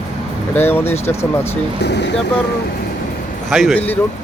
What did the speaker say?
এটাই আমাদের ইনস্ট্রাকশন আছে। এটা আপনার হাইওয়ে। দিল্লি রোড।